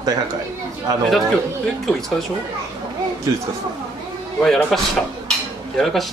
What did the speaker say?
大破壊。だって今日5日でしょ？今日5日っす。うわ、やらかした。やらかし。